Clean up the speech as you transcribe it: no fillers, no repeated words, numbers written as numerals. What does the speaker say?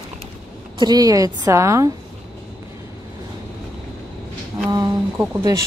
Три яйца. Колко беше?